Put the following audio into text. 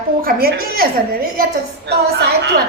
ปู่เขมิ้นนี่สันเดี๋ยวนี้จะต่อสายจวด